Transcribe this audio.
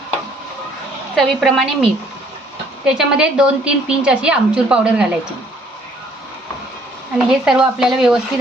चवीप्रमाणे मीठ, त्याच्यामध्ये 2-3 पिंच अशी आमचूर पावडर घालायची आणि हे सर्व आपल्याला व्यवस्थित.